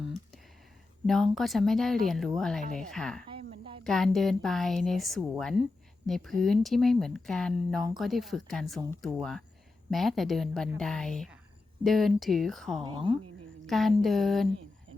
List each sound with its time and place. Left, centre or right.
1.0 s speech: centre
3.2 s snake: right
3.8 s speech: centre
12.8 s a woman's voice: centre
13.7 s speech: centre